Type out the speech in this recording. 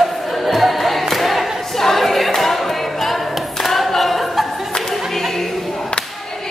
Show you the way love's supposed to be.